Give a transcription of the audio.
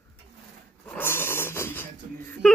Had to move forward.